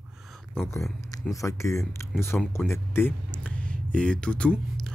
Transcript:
Donc, une fois que nous sommes connectés et tout.